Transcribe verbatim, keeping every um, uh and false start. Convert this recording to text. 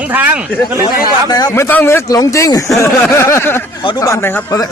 ทาง ขอดูบัตรหน่อยครับ ไม่ต้องนึกหลงจริง ขอดูบัตรหน่อยครับ